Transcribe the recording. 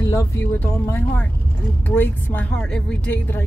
I love you with all my heart, and it breaks my heart every day that I